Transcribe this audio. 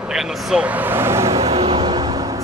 I got no soul.